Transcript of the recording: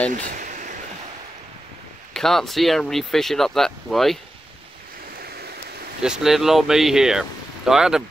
And can't see anybody fishing up that way. Just little old me here. I had a